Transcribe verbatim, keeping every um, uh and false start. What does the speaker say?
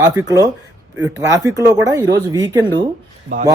ట్రాఫిక్లో ట్రాఫిక్లో కూడా ఈరోజు వీకెండ్.